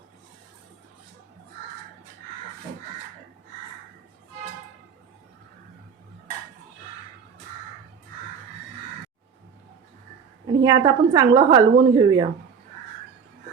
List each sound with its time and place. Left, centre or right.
10.4 s a woman's voice: centre